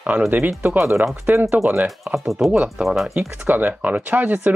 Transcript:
デビットカード楽天とかね、あとどこだったかな、いくつかね、チャージする。